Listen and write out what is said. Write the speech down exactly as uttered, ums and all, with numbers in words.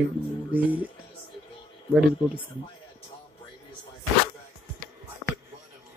Ready to go to sleep.